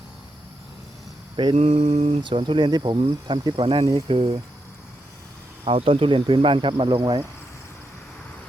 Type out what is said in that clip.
เป็นสวนทุเรียนที่ผมทำคลิปก่อนหน้านี้คือ เอาต้นทุเรียนพื้นบ้านครับมาลงไว้